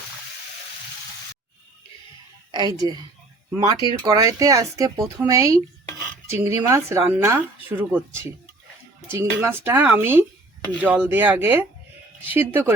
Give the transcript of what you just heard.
এই যে মাটির কড়াইতে আজকে প্রথমেই চিংড়ি মাছ রান্না শুরু করছি। চিংড়ি মাছটা আমি জল দিয়ে আগে সিদ্ধ করে।